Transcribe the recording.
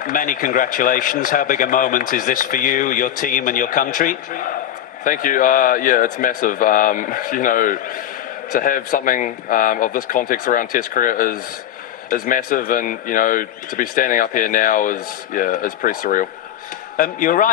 Many congratulations. How big a moment is this for you, your team and your country? Thank you. Yeah, it's massive. To have something of this context around Test cricket is massive, and to be standing up here now is pretty surreal. You arrived.